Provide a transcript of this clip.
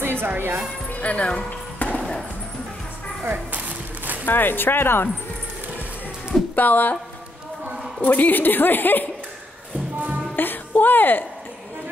Sleeves are, yeah. I know. All right. All right, try it on. Bella, what are you doing? What?